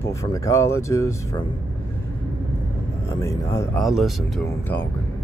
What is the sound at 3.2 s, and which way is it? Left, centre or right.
Speech, centre.